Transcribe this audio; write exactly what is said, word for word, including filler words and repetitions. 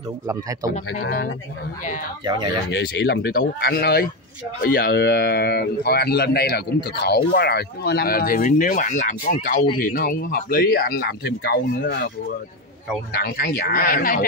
Lâm Thái Tú. Lâm Thái Tú. Dạ. Chào nhà nha. Nghệ sĩ Lâm Thái Tú. Anh ơi, bây giờ thôi anh lên đây là cũng cực khổ quá rồi. Đúng rồi, à, thì nếu mà anh làm có một câu thì nó không có hợp lý, anh làm thêm câu nữa câu tặng khán giả.